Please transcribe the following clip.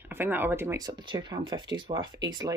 I think that already makes up the £2.50's worth easily.